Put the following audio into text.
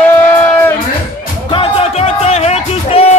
Conte, Conte, here to stay.